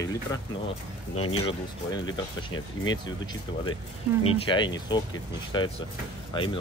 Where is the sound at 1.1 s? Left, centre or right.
Left.